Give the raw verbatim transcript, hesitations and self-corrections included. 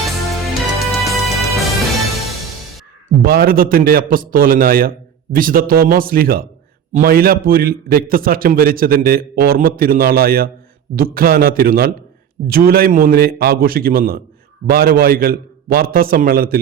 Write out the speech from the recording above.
ഭാരതത്തിന്റെ അപ്പസ്തോലനായ വിശുദ്ധ തോമസ് ശ്ലീഹ മൈലാപ്പൂരിൽ രക്തസാക്ഷ്യം വരിച്ചതിന്റെ ഓർമ്മ തിരുനാളായ ദുക്റാന തിരുനാൾ ജൂലൈ മൂന്നിന് ആഘോഷിക്കുമെന്ന് ഭാരവാഹികൾ വാർത്താസമ്മേളനത്തിൽ.